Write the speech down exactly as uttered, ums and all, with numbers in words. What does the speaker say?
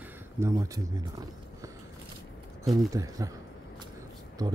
ནང་མ་ཆེ་མེ་ན། ཀ་མི་ཏེ་ར།